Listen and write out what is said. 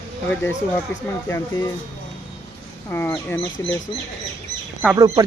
હવે જઈશું ઓફિસમાં, ત્યાંથી એનઓસી લેશું. આપણે ઉપર.